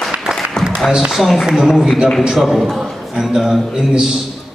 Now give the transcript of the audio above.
It's a song from the movie Double Trouble, and in this